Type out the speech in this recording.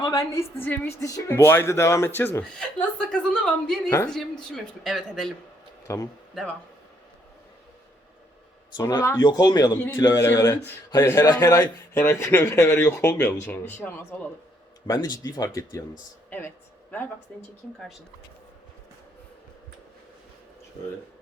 Ama ben ne isteyeceğimi hiç düşünmemiştim. Bu ayda devam edeceğiz mi? Nasılsa kazanamam diye ne Ha? isteyeceğimi düşünmemiştim. Evet, edelim. Tamam. Devam. O zaman Sonra yok olmayalım kilo yeni bir vere vere. challenge. Hayır, her ay kilo vere vere yok olmayalım sonra. Bir şey olmaz, olalım. Ben de ciddi fark etti yalnız. Evet. Ver bak, seni çekeyim karşılık. Şöyle.